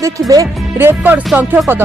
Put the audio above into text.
ଦେଖିବେ ରେକର୍ଡ ସଂଖ୍ୟକ।